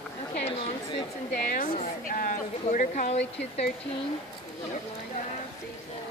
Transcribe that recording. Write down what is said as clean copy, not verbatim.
Okay, long sits and downs. Border Collie 213.